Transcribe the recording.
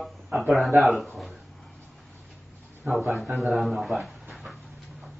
အပရန္တလို့ခေါ်တယ်။နောက်ပိုင်းတန္တရာနောက်ပိုင်း။